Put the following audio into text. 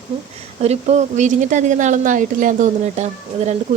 അവരിപ്പോൾ വിരിഞ്ഞിട്ട് അധികം നാളൊന്നും ആയിട്ടില്ല എന്ന് തോന്നുന്നു കേട്ടോ. അത് രണ്ട്.